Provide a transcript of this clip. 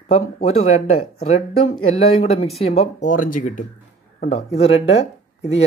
ഇപ്പം ഒരു റെഡും യെല്ലോയും കൂടെ മിക്സ് ചെയ്യുമ്പം ഓറഞ്ച് കിട്ടും. കണ്ടോ, ഇത് റെഡ്, ഇത്.